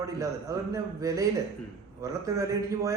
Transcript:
ഇല്ലാതെ. അതുപോലെ തന്നെ വിലയിൽ ഒരിടത്ത് വില ഇടിഞ്ഞു പോയാൽ.